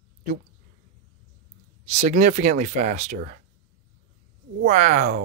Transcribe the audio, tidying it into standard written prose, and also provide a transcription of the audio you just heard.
Significantly faster. Wow.